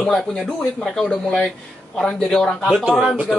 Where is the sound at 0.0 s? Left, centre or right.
Centre.